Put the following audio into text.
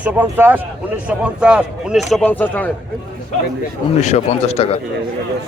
1950, 1950, 1950 টাকা। 1950 টাকা।